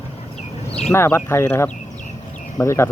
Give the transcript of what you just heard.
หน้าวัดไทยนะครับ บรรยากาศ